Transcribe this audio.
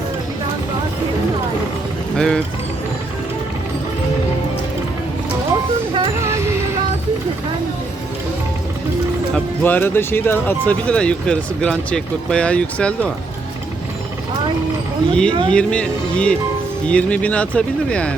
Biraz daha serin hali. Evet. Olsun, her haline razıyız efendim. Ha, bu arada şeyi de atabilir ha yukarısı, Grand Jackpot bayağı yükseldi o. Ay, onu 20 bin atabilir yani.